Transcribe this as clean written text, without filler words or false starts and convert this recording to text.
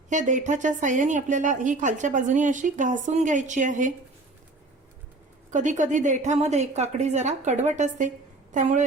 या देठाच्या साह्याने आपल्याला ही खालच्या बाजूने अशी घासून घ्यायची आहे. कधी कधी देठामध्ये काकडी जरा कडवट असते, त्यामुळे.